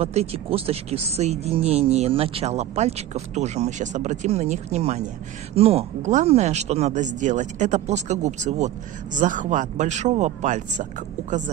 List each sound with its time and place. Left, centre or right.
0.0 s speech: right